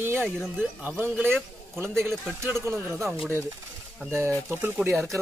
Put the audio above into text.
இருந்து அவங்களே குழந்தைகளை பெற்றெடுக்கணுங்கிறது அவங்களுடையது. அந்த தொப்புள் கொடி அறுக்கிறது.